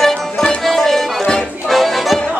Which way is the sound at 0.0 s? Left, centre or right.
Centre.